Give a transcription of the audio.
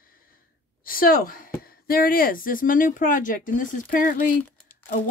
So there it is. This is my new project, and this is apparently a